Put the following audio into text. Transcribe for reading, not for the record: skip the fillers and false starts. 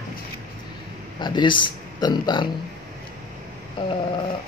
Hadis tentang